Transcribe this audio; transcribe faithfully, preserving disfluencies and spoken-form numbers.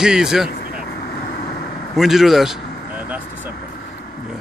Keys, yeah? When did you do that? Uh, last December. Yeah.